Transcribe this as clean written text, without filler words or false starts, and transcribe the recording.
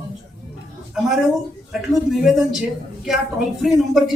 અમારું એટલું જ નિવેદન છે કે આ toll free number જે.